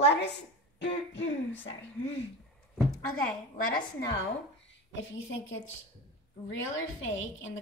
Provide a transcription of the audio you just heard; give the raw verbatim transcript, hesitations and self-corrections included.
Let us, sorry. Okay, let us know if you think it's real or fake in the